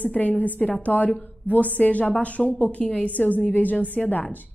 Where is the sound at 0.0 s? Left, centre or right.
Left.